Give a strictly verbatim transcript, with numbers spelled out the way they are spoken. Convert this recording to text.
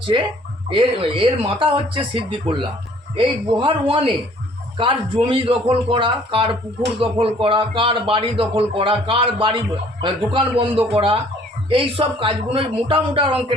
হচ্ছে এর এর মাথা হচ্ছে সিদ্দিকুল্লাহ। এই বোহার ওয়ানে কার জমি দখল করা, কার পুকুর দখল করা, কার বাড়ি দখল করা, কার বাড়ি দোকান বন্ধ করা, এই সব কাজগুলোই মোটা মোটা অঙ্কের।